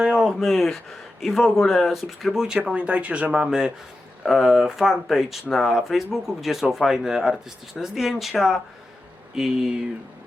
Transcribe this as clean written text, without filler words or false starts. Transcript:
Znajomych i w ogóle subskrybujcie. Pamiętajcie, że mamy fanpage na Facebooku, gdzie są fajne artystyczne zdjęcia i